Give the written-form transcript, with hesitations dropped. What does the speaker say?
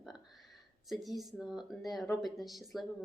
Це дійсно не робить нас щасливими.